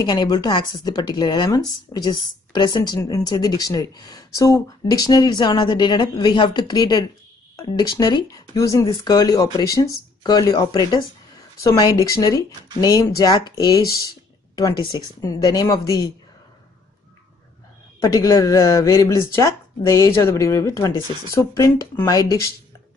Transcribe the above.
Can able to access the particular elements which is present inside the dictionary. So dictionary is another data type. We have to create a dictionary using this curly operations, curly operators. So my dictionary name Jack, age 26. The name of the particular variable is Jack, the age of the particular variable 26. So print my